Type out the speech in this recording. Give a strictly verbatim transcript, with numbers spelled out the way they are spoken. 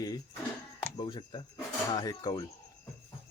बघू शकता, हा आहे कौल.